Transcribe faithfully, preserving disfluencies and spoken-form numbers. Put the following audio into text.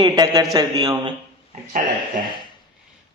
लेटा कर सर्दियों में, अच्छा लगता है।